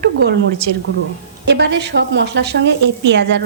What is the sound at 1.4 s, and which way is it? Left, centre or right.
A woman's voice, right.